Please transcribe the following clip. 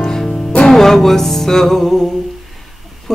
Ooh, I was so.